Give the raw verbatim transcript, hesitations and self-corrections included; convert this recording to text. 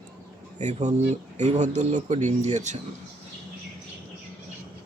এই এই ভদ্রলোকও ডিম দিয়েছেন।